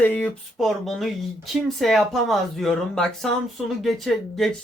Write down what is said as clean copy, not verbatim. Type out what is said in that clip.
Eyüpspor bunu kimse yapamaz diyorum. Bak Samsun'u geç.